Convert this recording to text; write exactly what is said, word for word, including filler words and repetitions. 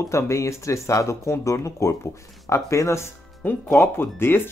Também estressado com dor no corpo. Apenas um copo deste.